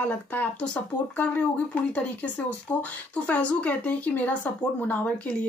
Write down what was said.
लगता है, आप तो सपोर्ट कर रहे होगे पूरी तरीके से उसको। तो फैजू कहते हैं कि मेरा सपोर्ट मुनावर के लिए।